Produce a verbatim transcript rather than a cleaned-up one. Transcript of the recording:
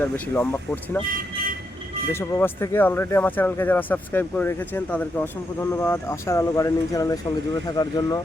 আর বেশি লম্বা করছি না। দেশ প্রবাস থেকে অলরেডি আমার চ্যানেলকে যারা সাবস্ক্রাইব করে রেখেছেন তাদেরকে অসংখ্য ধন্যবাদ আশার আলো গার্ডেনিং চ্যানেলের সঙ্গে জুড়ে থাকার জন্য।